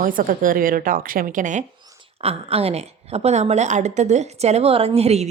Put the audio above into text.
നോയ്സൊക്കെ കയറി വരും കേട്ടോ, ക്ഷമിക്കണേ. അങ്ങനെ അപ്പോൾ നമ്മൾ അടുത്തത് ചിലവ് കുറഞ്ഞ രീതി.